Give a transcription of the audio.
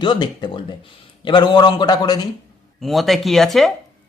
দেখতে বলবে। এবার ওর অঙ্কটা করে দিই। ওতে কি আছে?